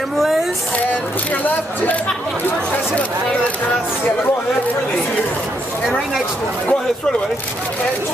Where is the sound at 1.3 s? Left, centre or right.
Left.